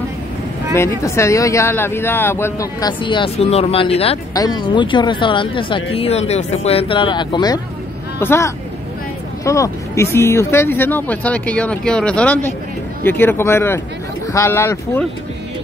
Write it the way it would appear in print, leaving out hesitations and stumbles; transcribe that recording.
Bendito sea Dios, ya la vida ha vuelto casi a su normalidad. Hay muchos restaurantes aquí donde usted puede entrar a comer. O sea, todo. Y si usted dice, no, pues sabe que yo no quiero restaurante, yo quiero comer halal food.